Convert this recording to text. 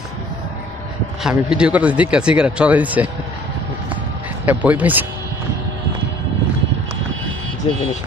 আমি ভিডিও করতে দিকা সিগারেট সরাই দিছে, বই পাইছে। যে জিনিস।